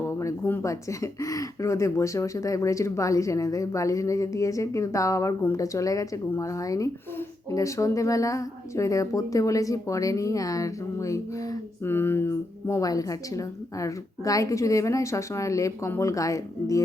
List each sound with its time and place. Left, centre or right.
0.6 s speech: left
11.9 s speech: left